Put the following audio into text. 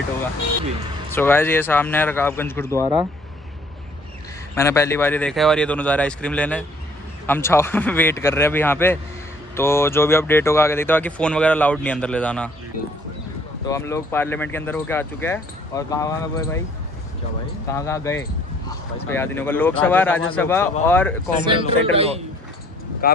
होगा। So guys ये सामने है रकाबगंज गुरुद्वारा, मैंने पहली बार ही देखा है। और ये दोनों जा रहे हैं आइसक्रीम लेने, हम छाव में वेट कर रहे हैं अभी यहाँ पे। तो जो भी अपडेट होगा आगे देखते हैं। बाकी फ़ोन वगैरह अलाउड नहीं अंदर ले जाना। तो हम लोग पार्लियामेंट के अंदर होके आ चुके हैं। और कहाँ कहाँ गए भाई? क्या भाई कहाँ कहाँ गए इसको याद नहीं होगा। लोकसभा, राज्यसभा और कॉमन सेंट्रल। कहाँ?